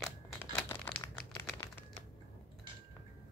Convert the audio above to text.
(no speech)